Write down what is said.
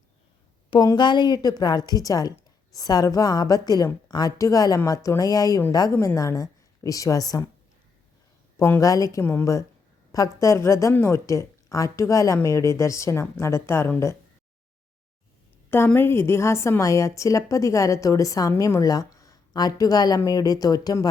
പൊങ്കാലയിട്ട് പ്രാർത്ഥിച്ചാൽ സർവ ആപത്തിലും ആറ്റുകാലമ്മ തുണയായി ഉണ്ടാകുമെന്നാണ് വിശ്വാസം. പൊങ്കാലയ്ക്ക് മുമ്പ് ഭക്തർ വ്രതം നോറ്റ് ആറ്റുകാലമ്മയുടെ ദർശനം നടത്താറുണ്ട്. തമിഴ് ഇതിഹാസമായ ചിലപ്പതികാരത്തോട് സാമ്യമുള്ള ആറ്റുകാലമ്മയുടെ തോറ്റംപാട്ട്.